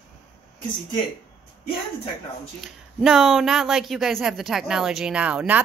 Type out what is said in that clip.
Because he did. You had the technology. No, not like you guys have the technology now. Not